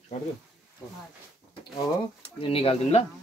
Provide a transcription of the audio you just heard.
यो निकालिदिउँ ल।